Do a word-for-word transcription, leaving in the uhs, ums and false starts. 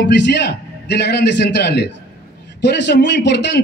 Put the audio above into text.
Complicidad de las grandes centrales. Por eso es muy importante.